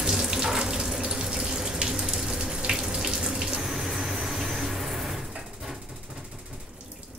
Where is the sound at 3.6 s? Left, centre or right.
Centre.